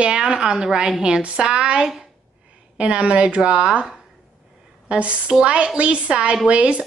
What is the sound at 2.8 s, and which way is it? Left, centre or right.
A woman's voice, right.